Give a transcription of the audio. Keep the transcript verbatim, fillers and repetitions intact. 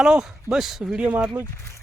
હાલો, બસ વિડીયોમાં આટલું જ.